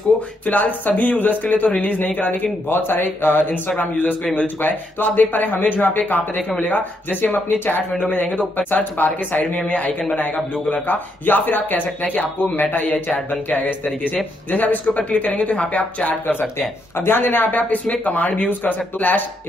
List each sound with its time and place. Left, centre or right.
0.5 s speech: left
7.9 s a man's voice: left
16.3 s speech: left